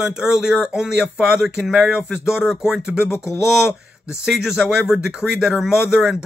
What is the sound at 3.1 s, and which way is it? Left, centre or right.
Speech, left.